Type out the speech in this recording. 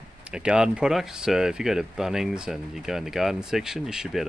a garden product. So if you go to Bunnings and you go in the garden section, you should be able